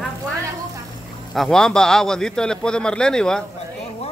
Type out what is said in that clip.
A Juan va, a Juanito, el esposo de Marlene, va.